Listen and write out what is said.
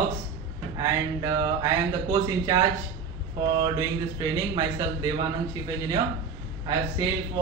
And I am the course in charge for doing this training. Myself, Devanand, Chief Engineer. I have sailed for